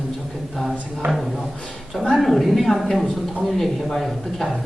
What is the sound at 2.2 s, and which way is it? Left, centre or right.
Speech, centre.